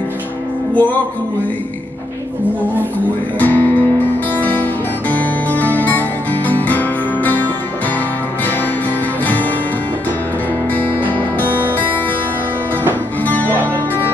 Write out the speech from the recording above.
Walk away, walk away.